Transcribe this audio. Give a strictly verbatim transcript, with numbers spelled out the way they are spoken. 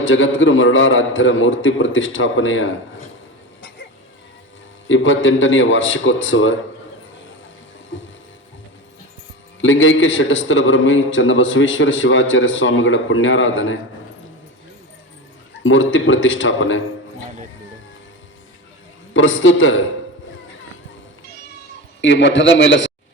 ಜಗದ್ಗುರು ಮರುಳಾರಾಧ್ಯರ ಮೂರ್ತಿ ಪ್ರತಿಷ್ಠಾಪನೆಯ ಇಪ್ಪತ್ತೆಂಟನೆಯ ವಾರ್ಷಿಕೋತ್ಸವ, ಲಿಂಗೈಕ್ಯ ಶಟಸ್ಥಲ ಬ್ರಹ್ಮಿ ಚನ್ನಬಸವೇಶ್ವರ ಶಿವಾಚಾರ್ಯ ಸ್ವಾಮಿಗಳ ಪುಣ್ಯಾರಾಧನೆ, ಮೂರ್ತಿ ಪ್ರತಿಷ್ಠಾಪನೆ. ಪ್ರಸ್ತುತ ಈ ಮಠದ ಮೇಲೆ.